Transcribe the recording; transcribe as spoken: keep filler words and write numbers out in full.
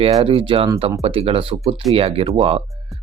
ಪ್ಯಾರಿಜಾನ್ ದಂಪತಿಗಳ ಸುಪುತ್ರಿಯಾಗಿರುವ.